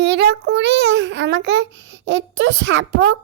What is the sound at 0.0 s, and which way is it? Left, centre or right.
A child's voice, right.